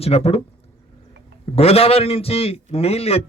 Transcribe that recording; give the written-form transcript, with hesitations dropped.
వచ్చినప్పుడు గోదావరి నుంచి నీళ్ళు.